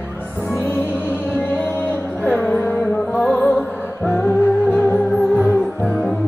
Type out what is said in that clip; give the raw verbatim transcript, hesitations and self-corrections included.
Seeing her oh.